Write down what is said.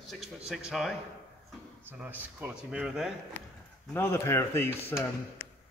6'6" high. It's a nice quality mirror there. Another pair of these.